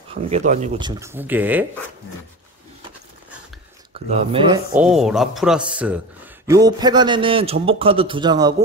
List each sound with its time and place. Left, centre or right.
0.5 s a man's voice: centre
4.1 s a man's voice: centre
4.7 s a man's voice: centre